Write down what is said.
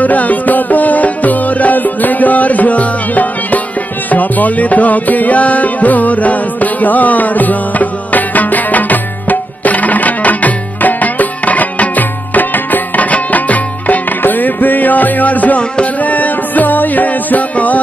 از کابل دور از نگار جان، شمال تاکیم دور از نگار جان. ای بیا یار جان برم سایه شمال.